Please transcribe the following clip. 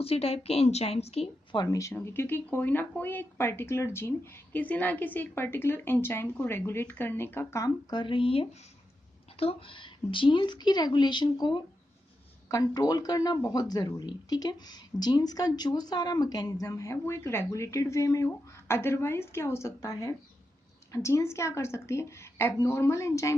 उसी टाइप के एंजाइम्स की फॉर्मेशन होगी, क्योंकि कोई ना कोई एक पर्टिकुलर जीन किसी ना किसी एक पर्टिकुलर एंजाइम को रेगुलेट करने का काम कर रही है। तो जीन्स की रेगुलेशन को कंट्रोल करना बहुत ज़रूरी है, ठीक है। जीन्स का जो सारा मैकेनिज्म है वो एक रेगुलेटेड वे में हो, अदरवाइज क्या हो सकता है, जीन्स क्या कर सकती है, एबनॉर्मल एंजाइम।